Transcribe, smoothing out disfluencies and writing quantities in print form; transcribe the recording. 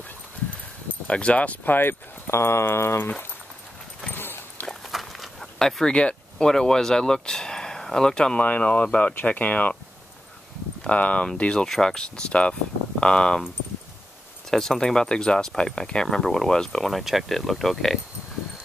Exhaust pipe. I forget what it was. I looked online all about checking out diesel trucks and stuff. It said something about the exhaust pipe. I can't remember what it was, but when I checked it, it looked okay.